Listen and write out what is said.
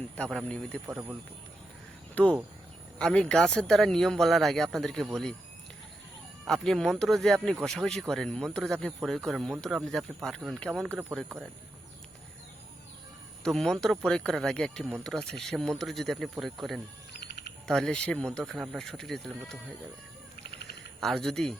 তারপর আমি নিয়মিত পরে বলবো। তো আমি গাছের দ্বারা নিয়ম বলার আগে আপনাদেরকে বলি, আপনি মন্ত্র যে আপনি ঘষাঘষি করেন, মন্ত্র যে আপনি প্রয়োগ করেন, মন্ত্র আপনি যে আপনি পাঠ করেন, কেমন করে প্রয়োগ করেন? তো মন্ত্র প্রয়োগ করার আগে একটি মন্ত্র আছে, সে মন্ত্র যদি আপনি প্রয়োগ করেন তাহলে সেই মন্ত্রখানা আপনার সঠিক রেজাল্টের মতো হয়ে যাবে। আর যদি